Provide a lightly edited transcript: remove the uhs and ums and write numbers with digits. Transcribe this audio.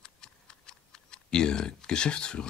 Ihr Geschäftsführer.